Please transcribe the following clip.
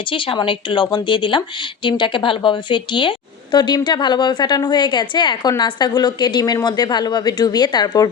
সামান্য একটু লবণ দিয়ে দিলাম। ডিমটাকে ভালোভাবে ফেটিয়ে, তো ডিমটা ভালোভাবে ফেটানো হয়ে গেছে। এখন নাস্তাগুলোকে ডিমের মধ্যে ভালোভাবে ডুবিয়ে তারপর